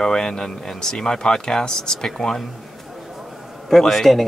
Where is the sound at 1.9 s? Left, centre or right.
Centre.